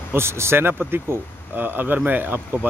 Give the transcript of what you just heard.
उस सेनापति को अगर मैं आपको।